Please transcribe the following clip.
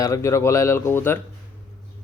আরেক জোড়া গলায় লাল কবুতর।